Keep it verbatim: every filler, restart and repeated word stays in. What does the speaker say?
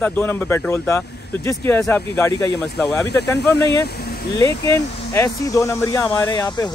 था, दो number petrol था, तो जिसकी वजह से आपकी गाड़ी का ये मसला हुआ है। अभी तक कंफर्म नहीं है, लेकिन ऐसी दो नंबरियाँ हमारे यहाँ पे।